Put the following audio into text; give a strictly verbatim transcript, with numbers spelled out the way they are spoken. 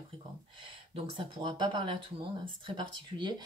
Capricorne. Donc ça pourra pas parler à tout le monde, hein, c'est très particulier.